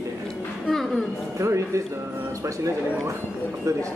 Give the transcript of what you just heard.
Cannot really taste the spiciness anymore after this.